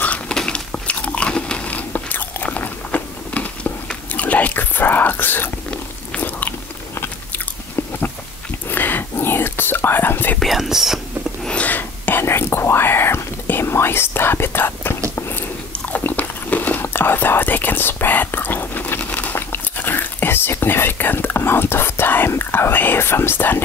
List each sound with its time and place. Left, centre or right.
0.3 s a sound: centre
0.7 s biting: left
1.7 s biting: left
8.6 s whispering: left
10.4 s whispering: centre
11.6 s whispering: left
15.3 s biting: left
16.1 s a sound: left
16.8 s whispering: left